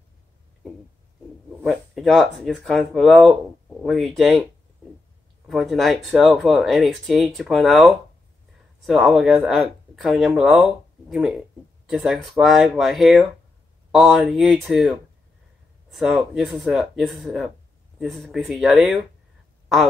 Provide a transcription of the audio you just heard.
What thoughts, just comment below. What do you think for tonight's show for NXT 2.0? So I will guys comment down below. Give me just subscribe right here on YouTube. So this is BCW. I